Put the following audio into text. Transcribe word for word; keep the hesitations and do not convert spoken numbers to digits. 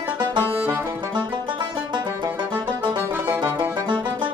(no speech)